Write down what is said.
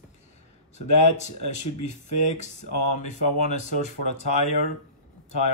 So that should be fixed. If I want to search for a tire.